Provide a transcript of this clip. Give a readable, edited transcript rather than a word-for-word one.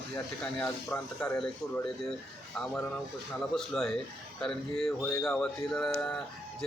या ठिकाणी आज प्रांत कार्यालय कुर्डुवाडी येथे आमरण उपोषणाला बसलो आहे, कारण की होळे गावातील जे.